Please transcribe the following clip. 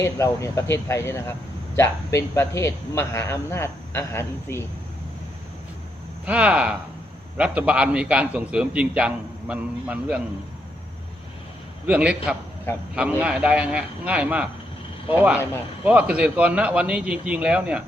ศเราเนี่ยประเทศไทยเนี่ยนะครับ จะเป็นประเทศมหาอำนาจอาหารอินทรีย์ ถ้า รัฐบาลมีการส่งเสริมจริงจังมันเรื่องเล็กครับ ครับ ทำง่ายได้ง่ายมาก เพราะว่า ทำง่ายมาก เพราะว่าเกษตรกรณวันนี้จริง ๆ แล้วเนี่ย